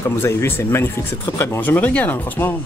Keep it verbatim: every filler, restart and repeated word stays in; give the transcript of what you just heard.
Comme vous avez vu, c'est magnifique, c'est très très bon. Je me régale, hein, franchement.